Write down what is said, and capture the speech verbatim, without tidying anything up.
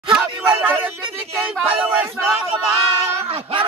Happy one hundred fifty K followers, mga kamang!